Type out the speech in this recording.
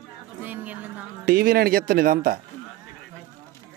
TV9కి ఎత్తాను ఇదంతా.